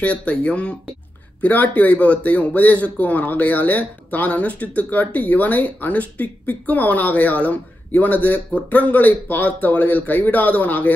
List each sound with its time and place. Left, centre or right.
0.0 s speech: centre